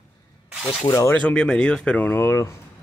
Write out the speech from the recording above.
Los curadores son bienvenidos, pero no.